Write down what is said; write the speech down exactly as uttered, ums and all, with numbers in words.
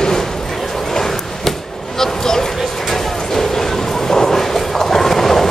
Not tall.